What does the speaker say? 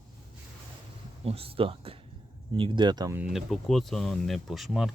Ось так. Ніде там не покоцано, не пошмаркано.